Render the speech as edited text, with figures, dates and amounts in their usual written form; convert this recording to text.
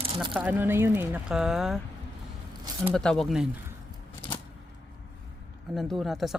Naka ano na yun eh, naka, ano ba tawag na yun? Ah, nandun nata sa